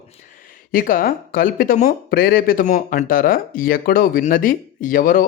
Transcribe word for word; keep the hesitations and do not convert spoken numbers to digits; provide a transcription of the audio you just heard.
ఇక కల్పితమో ప్రేరేపితమో అంటారా? ఎక్కడో విన్నది, ఎవరో.